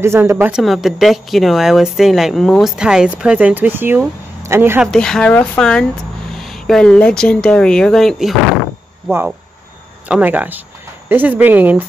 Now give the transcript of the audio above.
Is on the bottom of the deck, you know, I was saying like Most High is present with you, and you have the Hierophant. You're legendary. You're going, wow. Oh my gosh. This is bringing in